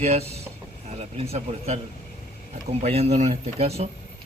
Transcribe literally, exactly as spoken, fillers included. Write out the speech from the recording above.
Gracias a la prensa por estar acompañándonos en este caso.